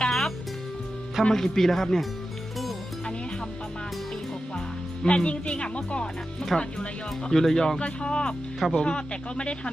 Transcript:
ราฟ ทำมากี่ปีแล้วครับเนี่ย อู้อันนี้ทำประมาณปีกว่าๆแต่จริงๆอ่ะเมื่อก่อนอ่ะเมื่อก่อนอยู่ระยองก็ อยู่ระยอง ก็ชอบ ครับผม ชอบแต่ก็ไม่ได้ทำ